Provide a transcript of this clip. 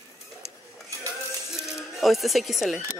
Oh, este es XL. No.